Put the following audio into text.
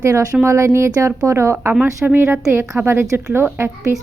রসমালাই নিয়ে যাওয়ার পরও আমার স্বামী রাতে খাবারে জুটলো এক পিস।